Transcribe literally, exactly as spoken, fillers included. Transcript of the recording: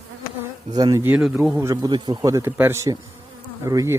За неділю другу вже будуть виходити перші рої.